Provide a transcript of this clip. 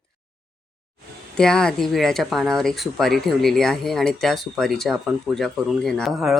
त्याआधी विळ्याच्या पानावर एक सुपारी ठेवलेली आहे आणि त्या सुपारीची आपण पूजा करून घेणार. हळद.